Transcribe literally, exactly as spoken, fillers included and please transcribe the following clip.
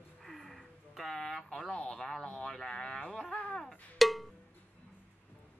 แกเขาหล่อมาลอยแล้ว